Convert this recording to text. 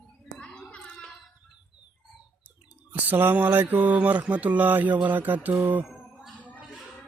আসসালামু আলাইকুম রহমতুল্লাহি বারাকাতু।